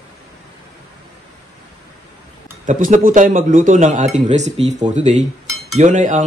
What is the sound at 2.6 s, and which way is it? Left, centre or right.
Speech, right.